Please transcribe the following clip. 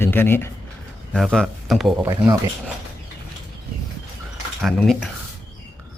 ถึงแค่นี้ แล้วก็ต้องโผล่ออกไปข้างนอกเอง ผ่านตรงนี้